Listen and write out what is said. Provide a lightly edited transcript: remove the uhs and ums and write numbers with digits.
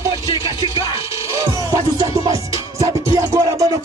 Vou te castigar. Faz o certo, mas sabe que agora, mano, eu